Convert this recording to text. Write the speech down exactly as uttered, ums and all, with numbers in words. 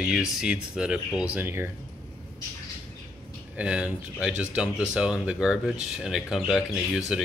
Used seeds that it pulls in here. And I just dump this out in the garbage and I come back and I use it.